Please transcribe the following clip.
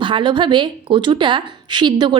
ভালোভাবে কচুটা সিদ্ধ করে।